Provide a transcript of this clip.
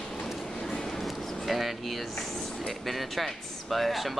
And he has been in a trance by a Shambhala.